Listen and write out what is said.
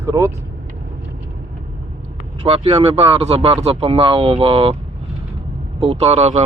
Skrót. Człapiemy bardzo, bardzo pomału, bo półtora.